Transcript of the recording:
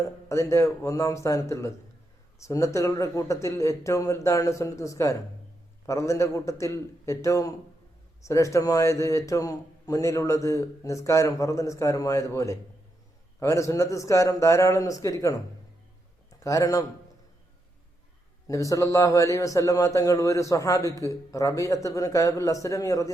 അതിന്റെ ഒന്നാം സ്ഥാനത്തുള്ളത്. സുന്നത്തുകളുടെ കൂട്ടത്തിൽ ഏറ്റവും വലുതാണ് സുന്നത്ത് നിസ്കാരം. ഫർളിന്റെ കൂട്ടത്തിൽ ഏറ്റവും ശ്രേഷ്ഠമായത്, ഏറ്റവും മുന്നിലുള്ളത് നിസ്കാരം, ഫർള് നിസ്കാരമായതുപോലെ. അങ്ങനെ സുന്നത്ത് നിസ്കാരം ധാരാളം നിസ്കരിക്കണം. കാരണം നബി സല്ലല്ലാഹു അലൈഹി വസല്ലമ തങ്ങൾ ഒരു സ്വഹാബിക്ക് റബീഅത്ത് ഇബ്നു കഅബുൽ അസ്ലമി.